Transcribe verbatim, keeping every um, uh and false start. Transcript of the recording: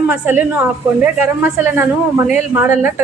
ಮಸಾಲೆನೂ ಹಾಕ್ಕೊಂಡೆ. ಗರಂ ಮಸಾಲೆ ನಾನು ಮನೆಯಲ್ಲಿ ಮಾಡಲ್ಲ.